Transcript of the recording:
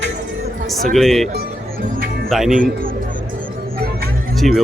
सगळे डायनिंगची.